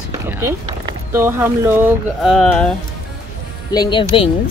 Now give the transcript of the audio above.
Okay, तो हम लोग लेंगे विंग्स।